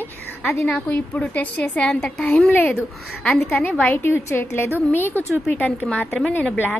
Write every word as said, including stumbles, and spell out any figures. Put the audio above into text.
అది నాకు ఇప్పుడు టెస్ట్ చేసే అంత టైం లేదు, అందుకని వైట్ యూజ్ చేయట్లేదు. మీకు చూపించడానికి మాత్రమే నేను బ్లాక్.